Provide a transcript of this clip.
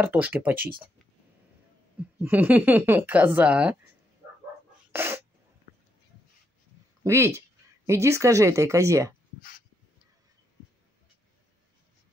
Картошки почисть. Коза. Вить, иди скажи этой козе.